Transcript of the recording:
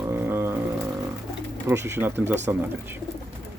Proszę się nad tym zastanawiać.